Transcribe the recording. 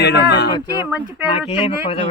నుంచి మంచి పేరు వచ్చింది.